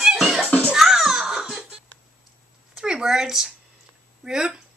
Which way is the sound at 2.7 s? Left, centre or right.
Centre.